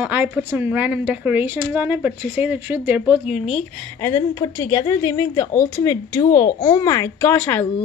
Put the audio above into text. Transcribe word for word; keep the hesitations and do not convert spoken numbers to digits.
I put some random decorations on it, but to say the truth, they're both unique, and then put together, they make the ultimate duo. Oh my gosh, I